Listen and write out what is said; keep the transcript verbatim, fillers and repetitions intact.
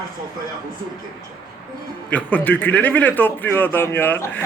Sofraya huzur gelecek. Döküleni bile topluyor adam ya.